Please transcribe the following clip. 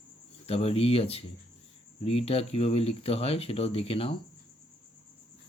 তারপর রি আছে, রিটা কীভাবে লিখতে হয় সেটাও দেখে নাও।